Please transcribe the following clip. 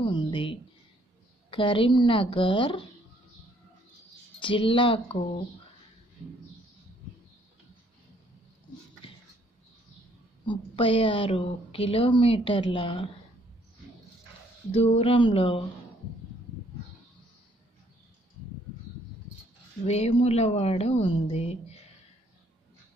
ఉంది. కరీంనగర్ జిల్లాకు 36 కిలోమీటర్ల దూరంలో వేములవాడ ఉంది.